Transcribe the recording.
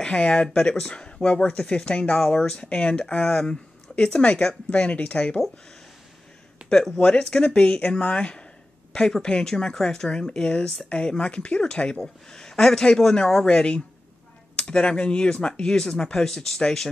Had, but it was well worth the $15. And it's a makeup vanity table. But what it's going to be in my paper pantry, my craft room, is my computer table. I have a table in there already that I'm going to use as my postage station.